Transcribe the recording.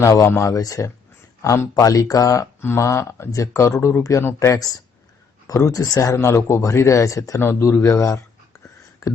બનાવવામાં આવે છે. આમ પાલિકામાં જે કરોડો રૂપિયાનો ટેક્સ ભરૂચ શહેરના લોકો ભરી રહ્યા છે તેનો દુર્વ્યવહાર કે